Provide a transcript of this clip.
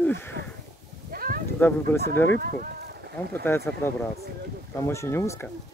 Туда выбросили рыбку, он пытается пробраться. Там очень узко.